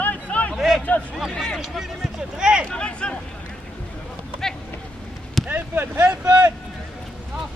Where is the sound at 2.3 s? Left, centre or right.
Centre.